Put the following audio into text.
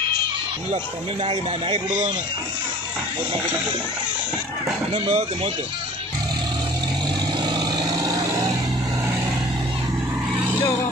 ಇಲ್ಲ, ತಮ್ಮಿ ಮ್ಯಾಗ ಮ್ಯಾಗ ಬಿಡೋದವನು. ಇನ್ನೊಂದು ಮೋತು.